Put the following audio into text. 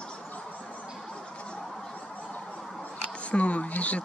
Снова бежит.